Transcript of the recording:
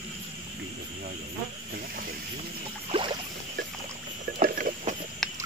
Đi đụng nhau vậy, cái lắc chạy dưới.